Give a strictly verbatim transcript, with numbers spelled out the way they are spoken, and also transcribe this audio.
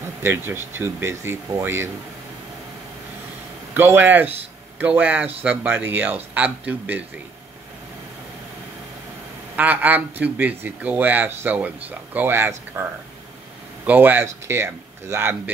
But they're just too busy for you. Go ask, go ask somebody else. I'm too busy. I, I'm too busy. Go ask so-and-so. Go ask her. Go ask him, 'cause I'm busy.